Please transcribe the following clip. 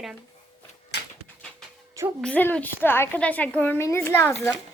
Çok güzel uçtu arkadaşlar, görmeniz lazım.